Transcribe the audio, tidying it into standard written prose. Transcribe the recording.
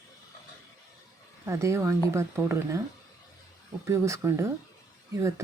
ಅದೇ ವಾಂಗಿಬಾತ್ ಪೌಡ್ರನ್ನ ಉಪಯೋಗಿಸ್ಕೊಂಡು ಇವತ್ತು.